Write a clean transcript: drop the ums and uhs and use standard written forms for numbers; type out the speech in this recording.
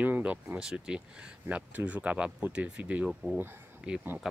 Donk mwen swete n ap toujou kapab pote videyo pou ou e pou.